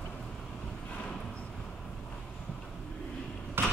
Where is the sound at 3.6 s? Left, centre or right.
Right.